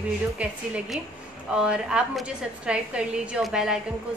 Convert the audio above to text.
Video कैसी लगी। और आप मुझे सब्सक्राइब कर लीजिए और बेल आइकन को।